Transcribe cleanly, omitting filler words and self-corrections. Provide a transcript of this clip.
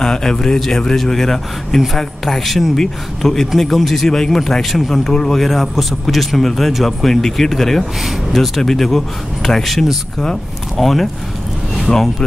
Average वगैरह, in fact traction भी। तो इतने कम सीसी बाइक में ट्रैक्शन कंट्रोल वगैरह आपको सब कुछ इसमें मिल रहा है जो आपको इंडिकेट करेगा। जस्ट अभी देखो ट्रैक्शन इसका ऑन है, लॉन्ग प्रेस।